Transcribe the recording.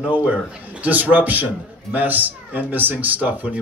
Nowhere. Disruption, mess, and missing stuff when you